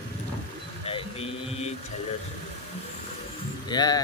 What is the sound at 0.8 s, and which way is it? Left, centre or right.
Speech, left.